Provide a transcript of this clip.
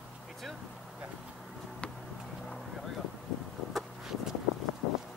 Me too? Yeah. Here we go.